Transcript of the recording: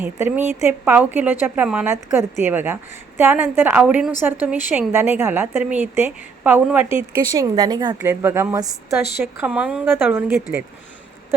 तर मी इथे पाव किलोच्या प्रमाणात करते बघा. त्यानंतर आवडीनुसार तुम्ही शेंगदाणे घाला. तर मी इथे पाऊण वाटी इतके शेंगदाणे घातलेत बघा, मस्त असे खमंग तळून घेतलेत.